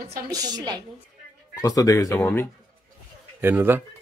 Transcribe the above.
कस्तो देखेछ मम्मी? हेर्नु त।